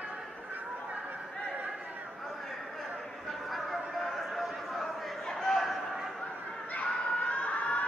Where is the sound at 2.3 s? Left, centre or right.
Centre.